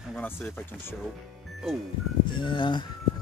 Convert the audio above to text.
I'm gonna see if I can show. Oh. Yeah.